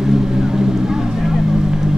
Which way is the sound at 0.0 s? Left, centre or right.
Centre.